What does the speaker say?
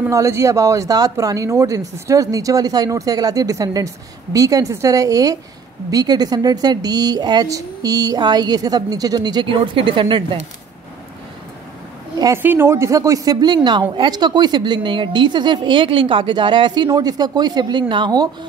Terminology आबाओ अजदाद, पुरानी nodes, ancestors. नीचे वाली सारी नोड्स क्या कहलाती है? डिसेंडेंट्स। बी का एंसेस्टर है ए, बी के डिसेंडेंट्स हैं D, H, E, आई, ये इसके सब नीचे जो नीचे की नोड्स के डिसेंडेंट्स हैं। ऐसी नोड जिसका कोई सिबलिंग ना हो, एच का कोई सिबलिंग नहीं है, डी से सिर्फ एक लिंक आगे जा रहा है, ऐसी नोड जिसका कोई सिबलिंग ना हो।